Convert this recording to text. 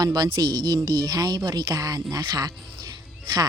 บอนสียินดีให้บริการนะคะ ค่ะ